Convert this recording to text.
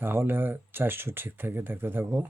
তাহলে 400 ঠিক থাকে। দেখতে থাকো।